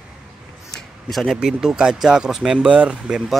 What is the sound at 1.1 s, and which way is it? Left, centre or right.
Speech, centre.